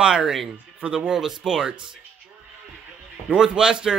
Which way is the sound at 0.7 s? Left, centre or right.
Right.